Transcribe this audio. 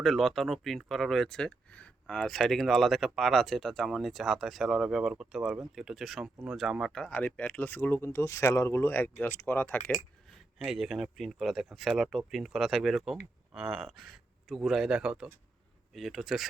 লতানো প্রিন্ট করা রয়েছে। আর সাইডে কিন্তু আলাদা একটা পাড় আছে, এটা জামার নিচে হাতায় সালোয়ার ব্যবহার করতে পারবেন। তো এটা হচ্ছে সম্পূর্ণ জামাটা। আর এই প্যাটলেসগুলো কিন্তু সালোয়ারগুলো অ্যাডজাস্ট করা থাকে। হ্যাঁ, এই যেখানে প্রিন্ট করা দেখেন, সালোয়ারটাও প্রিন্ট করা থাকবে এরকম। একটু ঘুরায় দেখাও তো। এই যেটা হচ্ছে।